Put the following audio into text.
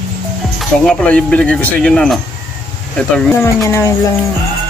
So nga pala, yung binigay ko sa inyo na, no? Ito. Naman yan na lang.